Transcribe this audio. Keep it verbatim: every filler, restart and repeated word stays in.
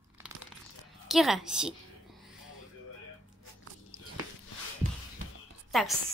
Кира, си. Так.